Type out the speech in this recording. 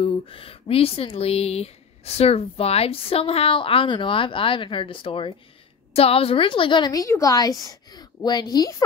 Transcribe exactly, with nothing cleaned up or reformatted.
Who recently survived somehow. I don't know. I've, I haven't heard the story. So I was originally going to meet you guys when he